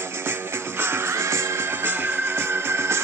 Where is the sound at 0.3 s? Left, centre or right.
Right.